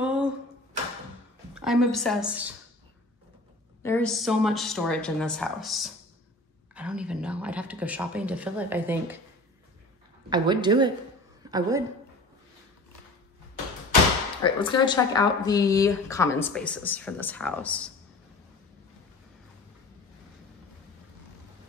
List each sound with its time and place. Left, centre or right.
0.0 s a sound: centre
1.5 s speech: centre
3.8 s speech: centre
10.3 s a woman's voice: centre
11.4 s a sound: centre
14.4 s speech: centre